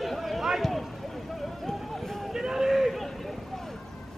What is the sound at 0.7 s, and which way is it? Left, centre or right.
Vehicle, centre.